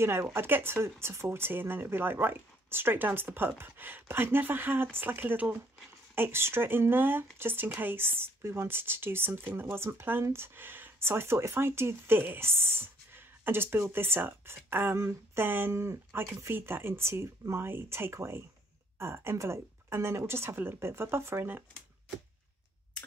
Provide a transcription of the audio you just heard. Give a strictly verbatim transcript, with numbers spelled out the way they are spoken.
You know, I'd get to, to forty and then it'd be like, right, straight down to the pub. But I'd never had like a little extra in there just in case we wanted to do something that wasn't planned. So I thought if I do this and just build this up, um, then I can feed that into my takeaway uh, envelope, and then it will just have a little bit of a buffer in it.